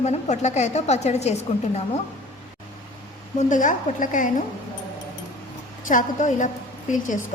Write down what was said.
మనం పొట్లకాయతో పచ్చడి చేసుకుంటున్నాము. ముందుగా పొట్లకాయను చాకుతో ఇలా పీల్ చేసుకో.